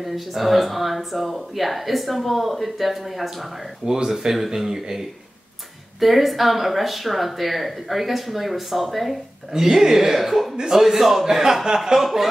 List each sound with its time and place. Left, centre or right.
0.0 s speech: centre
3.8 s speech: centre
5.9 s speech: centre
9.5 s speech: centre
10.5 s speech: right
10.8 s speech: centre
12.0 s speech: centre